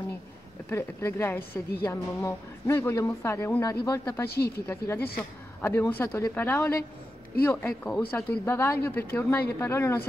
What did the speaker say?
Pregresse, diciamo, noi vogliamo fare una rivolta pacifica. Fino adesso abbiamo usato le parole, io ecco ho usato il bavaglio perché ormai le parole non